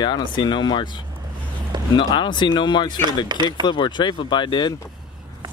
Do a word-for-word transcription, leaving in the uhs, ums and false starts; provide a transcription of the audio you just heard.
I don't see no marks. No, I don't see no marks for the kickflip or tray flip I did.